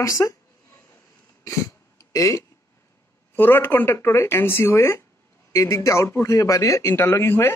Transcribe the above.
আসছে। এই forward কন্ট্রাক্টরে NC হয়ে এই দিক দিয়ে আউটপুট হয়ে বাড়িয়ে ইন্টারলকিং হয়ে।